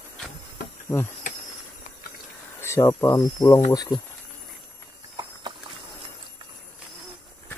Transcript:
Nah, siapaan pulang bosku.